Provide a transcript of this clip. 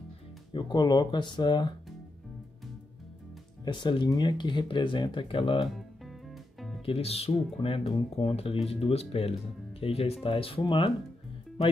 Eu coloco essa linha que representa aquele sulco, né, do encontro ali de duas peles, né, que aí já está esfumado.